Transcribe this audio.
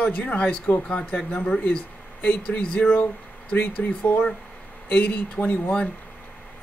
Junior High School contact number is 830-334-8021.